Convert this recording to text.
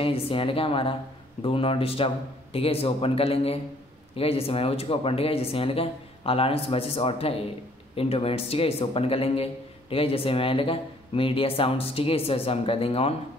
जैसे यहाँ लिखा है हमारा do not disturb, ठीक है, इसे ओपन कर लेंगे, ठीक है। जैसे मैं हो चुका ओपन, ठीक है। जैसे यहाँ लिखा है अलार्म्स वर्सेस ऑटो इंटरमेंट्स, ठीक है, इसे ओपन कर लेंगे, ठीक है। जैसे मैं लिखा मीडिया साउंड्स, ठीक है, इसे हम कर देंगे ऑन।